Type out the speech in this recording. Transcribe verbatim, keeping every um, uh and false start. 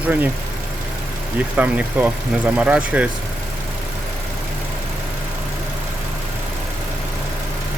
Їх там ніхто не заморачується.